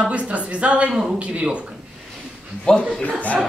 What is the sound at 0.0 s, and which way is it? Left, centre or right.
A woman's voice, right.